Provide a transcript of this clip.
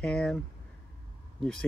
Can. You've seen.